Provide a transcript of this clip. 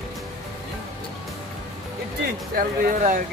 Iki selfie ora.